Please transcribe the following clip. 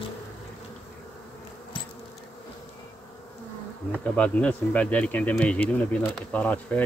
هناك بعض الناس من بعد ذلك عندما يجدون بين الإطارات.